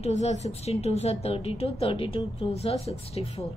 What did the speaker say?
2 are 16, 2 are 32, 32 2 are 64.